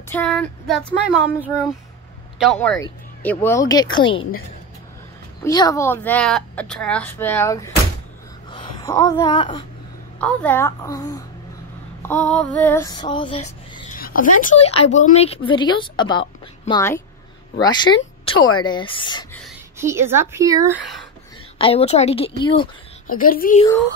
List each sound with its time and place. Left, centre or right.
0.1 s speech: centre
2.3 s a woman's voice: centre
5.4 s a woman's voice: centre
8.5 s a sound: centre
10.2 s a woman's voice: centre
13.9 s a woman's voice: left
19.8 s speech: centre
21.5 s speech: centre
23.0 s speech: left